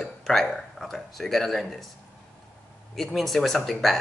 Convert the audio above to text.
Prior. Okay, so you're gonna learn this. It means there was something bad.